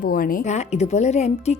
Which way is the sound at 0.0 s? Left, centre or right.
Left.